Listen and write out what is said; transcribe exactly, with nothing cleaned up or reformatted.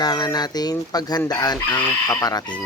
Kailangan natin paghandaan ang paparating.